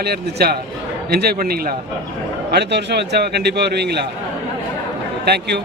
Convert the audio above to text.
ஜாலியாக இருந்துச்சா? என்ஜாய் பண்ணீங்களா? அடுத்த வருஷம் வச்சா கண்டிப்பாக வருவீங்களா? Thank you.